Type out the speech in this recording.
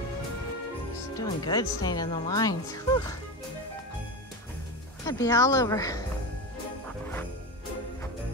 He's doing good staying in the lines. Whew. I'd be all over.